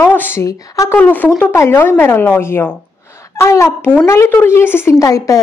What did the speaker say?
Ρώσοι ακολουθούν το παλιό ημερολόγιο. Αλλά πού να λειτουργήσει στην Ταϊπέι;